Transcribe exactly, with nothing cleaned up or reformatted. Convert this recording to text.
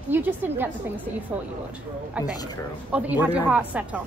You just didn't get the things that you thought you would, I think. That's true. What did Or that you had your I- heart set on.